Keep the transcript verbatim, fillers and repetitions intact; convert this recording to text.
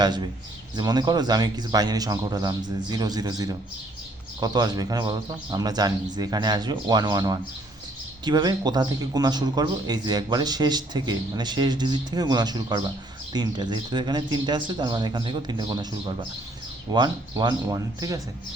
আসবে। যে মনে করো যে আমি কিছু বাইনারি সংখ্যা উঠালাম যে zero zero zero, কত আসবে এখানে বলো তো? আমরা জানি যে এখানে আসবে one one one. কীভাবে, কোথা থেকে গোনা শুরু করব? এই যে একবারে শেষ থেকে, মানে শেষ ডিজিট থেকে গোনা শুরু করবা তিনটা, যেহেতু এখানে তিনটা আছে তার মানে এখান থেকেও তিনটা গোনা শুরু করবা, one one one, ঠিক আছে।